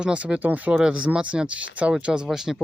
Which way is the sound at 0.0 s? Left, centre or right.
Right.